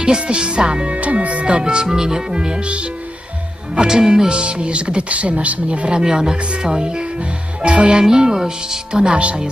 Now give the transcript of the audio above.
Jesteś sam, czemu zdobyć mnie nie umiesz? O czym myślisz, gdy trzymasz mnie w ramionach swoich? Twoja miłość to nasza jest.